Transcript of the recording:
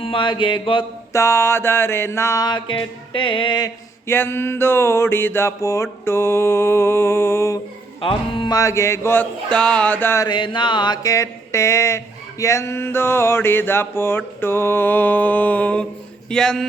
ಅಮ್ಮಗೆ ಗೊತ್ತಾದರೆ ನಾ ಕೆಟ್ಟೆ ಎಂದೋಡಿದ ಪೊಟ್ಟು. ಅಮ್ಮಗೆ ಗೊತ್ತಾದರೆ ನಾ ಕೆಟ್ಟೆ ಎಂದೋಡಿದ ಪೊಟ್ಟು.